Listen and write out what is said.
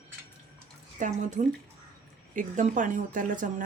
त्यामधून एकदम पाणी ओतायला जमणार.